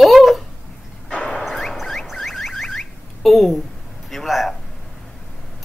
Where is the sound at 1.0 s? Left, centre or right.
Left.